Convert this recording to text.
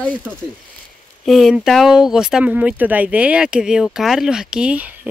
Então, gostamos muito da ideia que deu Carlos aqui.